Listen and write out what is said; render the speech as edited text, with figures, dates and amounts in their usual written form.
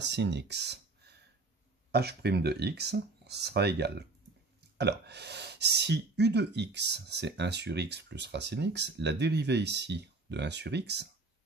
Racine x, h' de x sera égal. Alors, si u de x, c'est 1 sur x plus racine x, la dérivée ici de 1 sur x,